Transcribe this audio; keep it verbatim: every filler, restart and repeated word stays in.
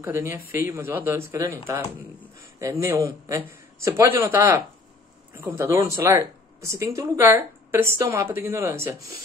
O caderninho é feio, mas eu adoro esse caderninho, tá? É neon, né? Você pode anotar no computador, no celular, você tem que ter um lugar para esse teu mapa da ignorância.